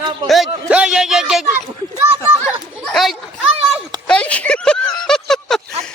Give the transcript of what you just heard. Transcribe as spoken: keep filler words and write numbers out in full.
এই এই এই এই এই এই এই।